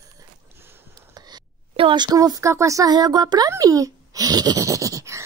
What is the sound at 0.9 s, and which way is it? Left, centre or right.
Whispering, right.